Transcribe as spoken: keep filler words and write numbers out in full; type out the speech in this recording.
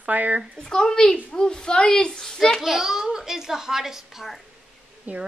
Fire. It's gonna be blue fire The second. blue is the hottest part. You're